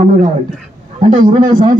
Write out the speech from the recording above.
అమలు కావాలంటే అంటే 20 సంవత్సరాలు.